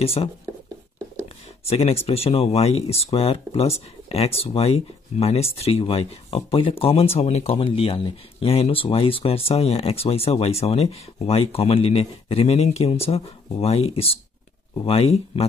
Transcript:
के छ? Second expression हो y square plus xy minus 3y। अब पहिला कमन छ भने कमन लिइहाल्ने। यहाँ हेर्नुहोस्, y square छ, यहाँ xy छ, y छ भने y common लिने। रिमेनिङ के हुन्छ? Y।